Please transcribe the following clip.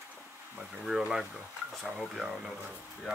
Like in real life though. So I hope y'all know that.